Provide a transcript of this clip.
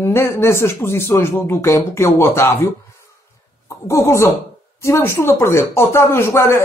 nessas posições do campo, que é o Otávio. Conclusão, tivemos tudo a perder. Otávio a jogar